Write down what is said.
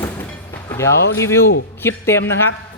เดี๋ยวรีวิวคลิปเต็มนะครับ